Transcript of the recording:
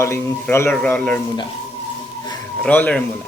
Roller, roller muna. Roller muna.